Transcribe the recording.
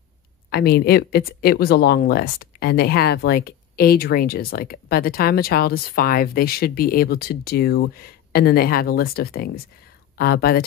I mean, it was a long list, and they have like age ranges. Like by the time a child is 5, they should be able to do, and then they had a list of things. By the